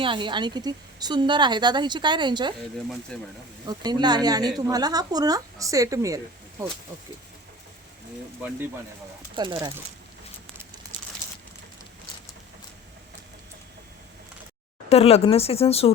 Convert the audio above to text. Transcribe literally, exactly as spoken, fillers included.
आहे आणि किती सुंदर आहे. दादा, हिची काय रेंज आहे? हे रेमंडचे मॅडम. ओके, आहे आणि तुम्हाला हा पूर्ण सेट मिळेल. हो, ओके. आणि बंडी पण आहे बघा. कलर आहे. तर लग्न सीझन सुरू.